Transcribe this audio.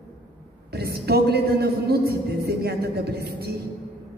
През погледа на внуците земята да блести.